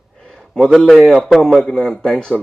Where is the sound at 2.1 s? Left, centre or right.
Left.